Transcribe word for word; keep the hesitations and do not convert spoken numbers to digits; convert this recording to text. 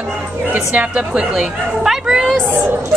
Get snapped up quickly. Bye, Bruce!